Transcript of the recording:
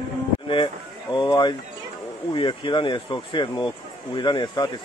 Ne, uvijek 11.7. u 11 sati.